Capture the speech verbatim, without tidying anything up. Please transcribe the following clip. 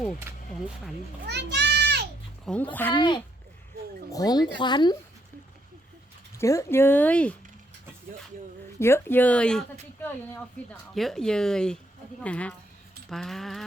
ของขวัญ ของขวัญ ของขวัญ เยอะเยย เยอะเยย เอาสติ๊กเกอร์อยู่ในออฟฟิศอ่ะ เยอะเยย ไอ้ที่เขา นะฮะ ป้า